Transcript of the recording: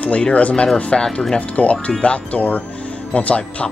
Later. As a matter of fact, we're gonna have to go up to that door once I pop.